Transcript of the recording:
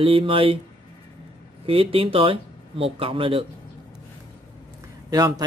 Lim y khi x tiến tới 1 cộng là được. Được không?